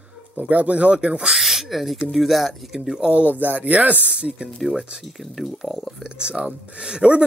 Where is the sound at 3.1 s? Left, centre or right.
Right.